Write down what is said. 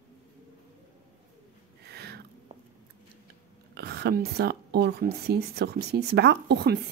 55، 56، 57.